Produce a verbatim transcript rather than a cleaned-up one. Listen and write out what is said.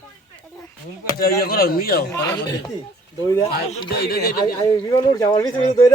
আচ্ছা, ইয়ে করো, মিয়াও। দইরা। এটা এটা আমি বিমান উঠছি, আমার পিছনে দইরা।